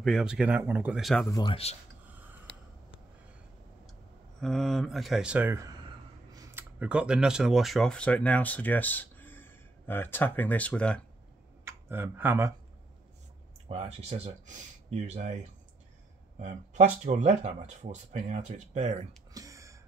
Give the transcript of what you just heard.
Be able to get out when I've got this out of the vise. Okay, so we've got the nut and the washer off, so it now suggests tapping this with a hammer. Well, it actually says use a plastic or lead hammer to force the pinion out of its bearing.